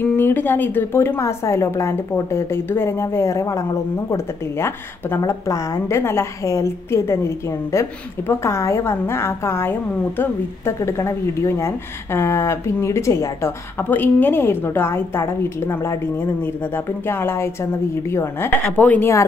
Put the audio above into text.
പിന്നീട് ഞാൻ ഇതിപ്പോൾ ഒരു മാസമായല്ലോ പ്ലാന്റ് പോട്ട് ചെയ്തിട്ട്, ഇതുവരെ ഞാൻ വേറെ വളങ്ങളൊന്നും കൊടുത്തിട്ടില്ല. അപ്പോൾ നമ്മളെ പ്ലാന്റ് നല്ല ഹെൽത്തി ആയിട്ട് തന്നെ ഇരിക്കുന്നുണ്ട്. ഇപ്പോൾ കായ വന്ന് ആ കായ മൂത്ത് വിത്തൊക്കെ എടുക്കണ വീഡിയോ ഞാൻ പിന്നീട് ചെയ്യാം കേട്ടോ. അപ്പോൾ ഇങ്ങനെയായിരുന്നു കേട്ടോ ആ ഇത്താടെ വീട്ടിൽ നമ്മൾ അടിനെ നിന്നിരുന്നത്. അപ്പോൾ എനിക്ക് ആളയച്ചു തന്ന വീഡിയോ ആണ്. അപ്പോൾ ഇനി